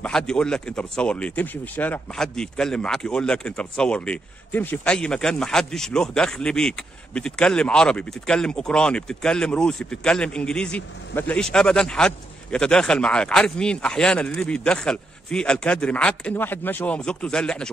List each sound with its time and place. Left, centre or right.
0.0 s speech: centre